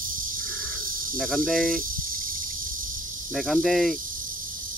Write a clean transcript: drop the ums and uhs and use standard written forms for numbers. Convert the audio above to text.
Naikandei, naikandei.